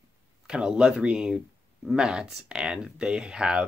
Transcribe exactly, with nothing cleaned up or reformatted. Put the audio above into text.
kind of leathery mats, and they have